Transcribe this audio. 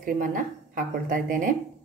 ಕ್ರೀಮನ್ನು ಹಾಕ್ಕೊಳ್ತಾ ಇದ್ದೇನೆ.